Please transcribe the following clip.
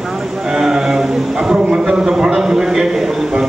அப்புறம் மற்ற மற்ற பாடல்கள்லாம் கேட்கும் பொழுது.